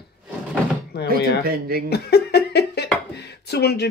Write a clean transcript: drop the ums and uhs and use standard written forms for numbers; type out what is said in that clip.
There we are. Pending. 200.